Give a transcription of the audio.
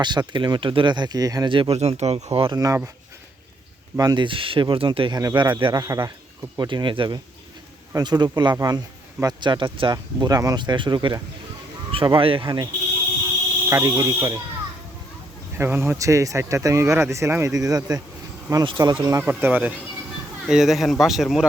5-7 kilometre দূরে থাকি। এখানে যে পর্যন্ত ঘর না বান্ধি সে পর্যন্ত এখানে বেড়া দিয়ে রাখাটা খুব কঠিন হয়ে যাবে, কারণ ছোটো পোলাপান, বাচ্চা টাচ্চা, বুড়া মানুষ থেকে শুরু করে সবাই এখানে কারিগরি করে। এখন হচ্ছে এই সাইডটাতে আমি বেড়া দিছিলাম এদিকে যাতে মানুষ চলাচল না করতে পারে। এই যে দেখেন বাঁশের মুড়া।